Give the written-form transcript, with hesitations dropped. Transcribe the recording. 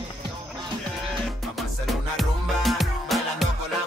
Vamos a hacer una rumba, bailando con la